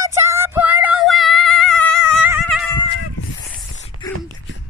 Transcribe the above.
Teleport away!